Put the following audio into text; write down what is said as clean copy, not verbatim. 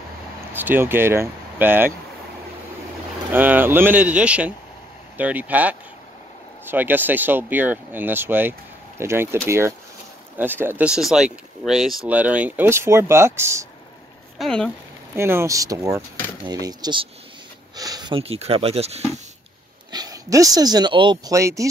Steel Gator bag. Limited edition, 30 pack. So I guess they sold beer in this way. They drank the beer. This is like raised lettering. It was $4. I don't know. You know, store maybe. Just funky crap like this. This is an old plate.